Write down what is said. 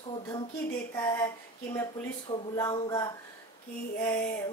को धमकी देता है कि मैं पुलिस को बुलाऊंगा कि।